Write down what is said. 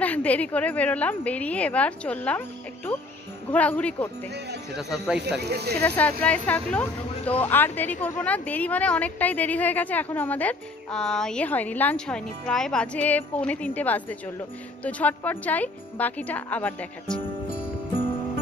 দেরি করে বেরোলাম, বেরিয়ে এবার চললাম একটু ঘোরাঘুরি করতে। সেটা সারপ্রাইজ থাকলো, সেটা সারপ্রাইজ থাকলো। তো আর দেরি করব না, দেরি মানে অনেকটাই দেরি হয়ে গেছে। এখন আমাদের ইয়ে হয়নি, লাঞ্চ হয়নি, প্রায় বাজে 2:45 বাজতে চললো। তো ঝটপট যাই, বাকিটা আবার দেখাচ্ছি।